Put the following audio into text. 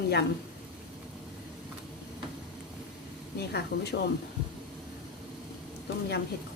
ยำ นี่ค่ะคุณผู้ชม ต้มยำเห็ด